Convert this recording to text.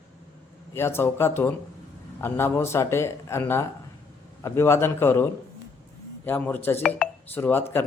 या चौकातून अण्णाभाऊ साठे यांना अभिवादन करून या मोर्चाची सुरुवात करण्यात.